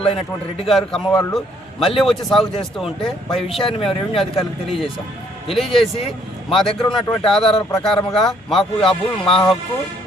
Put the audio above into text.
అయినటువంటి రెడ్డి గారు కమ్మవాళ్ళు మళ్ళీ వచ్చి సాగు చేస్తూ ఉంటే పై విషయాన్ని మేము రెవెన్యూ అధికారులకు తెలియజేశాం. తెలియజేసి మా దగ్గర ఉన్నటువంటి ఆధారాల ప్రకారముగా మాకు ఆ భూమి మా హక్కు.